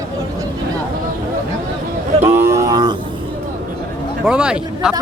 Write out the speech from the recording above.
বড় ভাই।